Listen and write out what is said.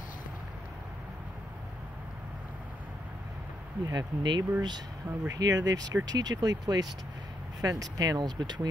You have neighbors over here. They've strategically placed fence panels between